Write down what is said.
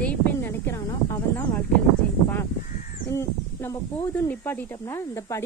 ஜெயிப்பேன்னு நினைக்கிறானோ அவன் தான் வாழ்க்கையில் ஜெயிப்பான். நம்ம போதும் நிப்பாட்டிட்டோம்னா இந்த படி.